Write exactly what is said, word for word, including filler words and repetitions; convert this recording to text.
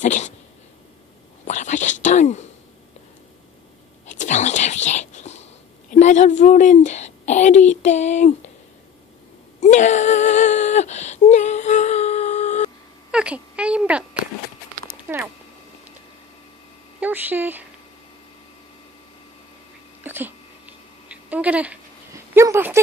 Second. What have I just done? It's Valentine's Day, and I have ruined anything. No! No! Okay, I am back. Now, you see. Okay, I'm gonna jump off.